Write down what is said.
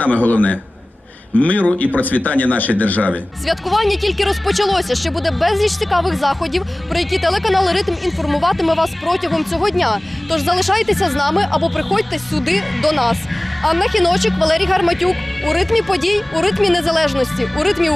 Саме головне — миру і процвітання нашій державі. Святкування тільки розпочалося. Ще буде безліч цікавих заходів, про які телеканал «Ритм» інформуватиме вас протягом цього дня. Тож залишайтеся з нами або приходьте сюди до нас. Анна Хіночик, Валерій Гарматюк у ритмі подій, у ритмі незалежності, у ритмі.